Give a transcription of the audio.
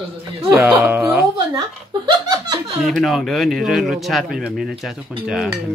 จ๋า Over นะ นี่พี่น้องเด้อนี่เรื่องรสชาติเป็นแบบนี้นะจ๊ะทุกคนจ๋าเห็น